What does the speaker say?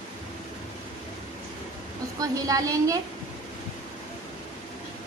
उसको हिला लेंगे।